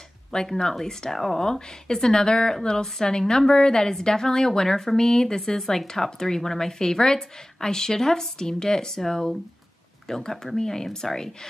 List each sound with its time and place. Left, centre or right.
0.3 s a woman's voice: left
1.1 s a woman's voice: centre